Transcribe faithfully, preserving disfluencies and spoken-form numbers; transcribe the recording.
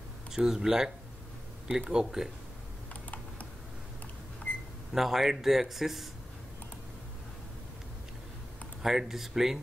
Choose black, click OK. Now hide the axis, hide this plane.